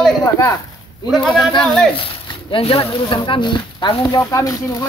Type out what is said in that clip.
Ini urusan kami. Yang jelas urusan kami, tanggung jawab kami di sini.